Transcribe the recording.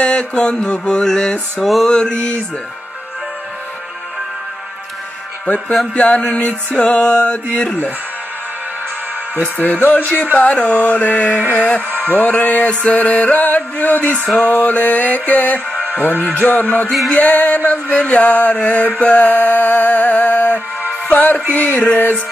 Secondo poi le sorrise. Poi pian piano iniziò a dirle queste dolci parole: vorrei essere raggio di sole che ogni giorno ti viene a svegliare per farti respirare.